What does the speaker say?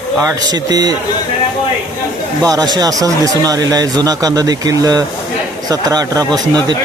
800 ते 1200 असाच दिसून आलेला आहे. जुना कांदा देखील 17-18पासून ते.